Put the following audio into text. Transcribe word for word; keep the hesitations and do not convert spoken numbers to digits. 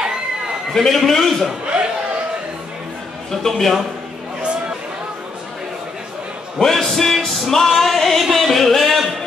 Vous aimez le blues? Ça tombe bien. Well, since my baby left.